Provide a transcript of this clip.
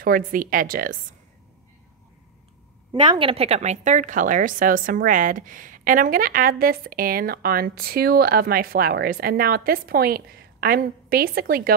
towards the edges. Now I'm going to pick up my third color, so some red, and I'm going to add this in on two of my flowers. And now at this point, I'm basically